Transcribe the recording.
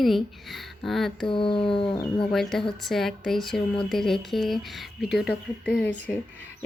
তো মোবাইলটা হচ্ছে একটা ইসের মধ্যে রেখে ভিডিওটা করতে হয়েছে।